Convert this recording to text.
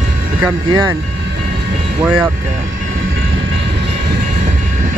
Here comes the end. Way up there.